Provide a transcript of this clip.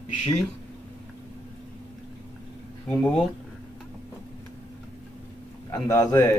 ایشی چون ببو؟ اندازہ۔